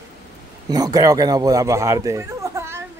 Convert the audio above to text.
No creo que no puedas bajarte. Puedo bajarme.